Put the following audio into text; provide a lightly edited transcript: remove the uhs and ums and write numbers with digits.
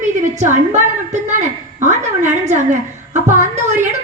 மீது வச்ச அன்பால மட்டும்தானே ஆண்டவன் அடைஞ்சாங்க. அப்ப அந்த ஒரு இடம்.